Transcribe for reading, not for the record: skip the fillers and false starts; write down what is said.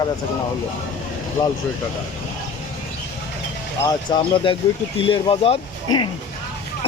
বেচা কেনা হলো লাল সরিষাটা। আচ্ছা, আমরা দেখবো একটু তিলের বাজার।